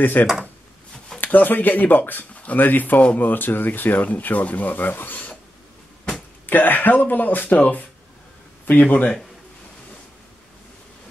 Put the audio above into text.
This in. So that's what you get in your box. And there's your four motors. As you can see, I didn't show the motors out. Get a hell of a lot of stuff for your money.